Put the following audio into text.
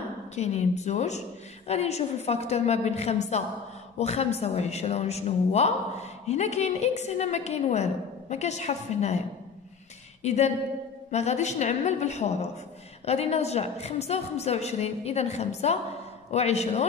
كاينين بزوج. غادي نشوف ال facteur ما بين 5 و 25 شنو هو. هنا كاين x، هنا ما كاين والو، ما كاينش حرف هنايا، إذا ما غاديش نعمل بالحروف. غادي نرجع 5 و 25، إذا 25.